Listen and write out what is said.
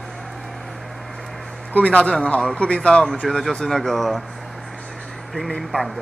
酷缤沙真的很好喝，酷缤沙我们觉得就是那个平民版的。